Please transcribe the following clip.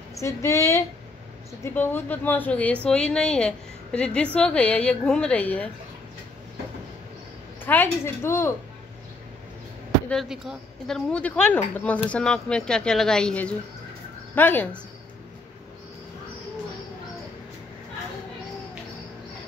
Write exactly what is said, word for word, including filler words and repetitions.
सिद्धि, सिद्धि बहुत बदमाश हो गई है, सोई नहीं है। रिद्धि सो गई है, ये घूम रही है। खाएगी सिद्धू? इधर दिखा, इधर मुंह दिखा ना, बदमाश ऐसा नाक में क्या क्या लगाई है जो। भाग यहाँ से।